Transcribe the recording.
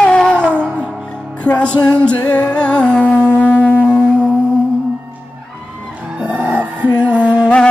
Crashing down. I feel.